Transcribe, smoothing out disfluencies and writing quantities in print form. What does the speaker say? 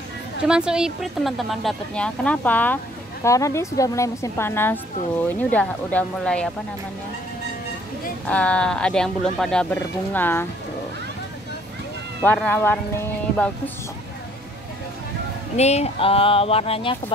Cuman seiprit teman-teman dapatnya. Kenapa? Karena dia sudah mulai musim panas tuh. Ini udah mulai apa namanya? Ada yang belum pada berbunga tuh. Warna-warni bagus. Ini warnanya.